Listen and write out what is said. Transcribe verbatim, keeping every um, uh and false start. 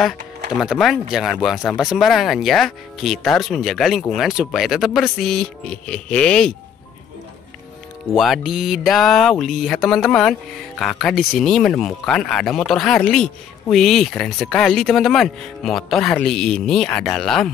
Teman-teman, jangan buang sampah sembarangan ya. Kita harus menjaga lingkungan supaya tetap bersih. Hehehe. Wadidaw, lihat teman-teman. Kakak di sini menemukan ada motor Harley. Wih, keren sekali teman-teman. Motor Harley ini adalah